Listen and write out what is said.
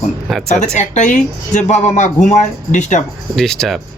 তাদের একটাই যে বাবা মা ঘুমায়, ডিস্টার্ব। ডিস্টার্ব।